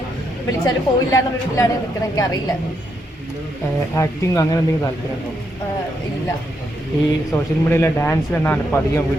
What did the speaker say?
വിളിച്ചാലും പോയില്ല എന്നുള്ളൊരു ഇതിലാണ് നിൽക്കുന്നത്. എനിക്കറിയില്ല. ആക്ടിങ് അങ്ങനെ എന്തെങ്കിലും താല്പര്യമുണ്ടോ? ഇല്ല. ഈ സോഷ്യൽ മീഡിയയിലെ ഡാൻസ് തന്നെയാണ് ഇപ്പോൾ അധികം.